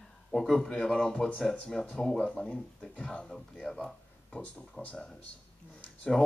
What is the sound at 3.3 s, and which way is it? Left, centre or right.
Speech, centre.